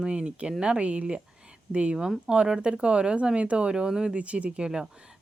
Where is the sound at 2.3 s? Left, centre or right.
Centre.